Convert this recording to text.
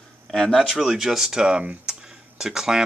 And that's really just to clamp.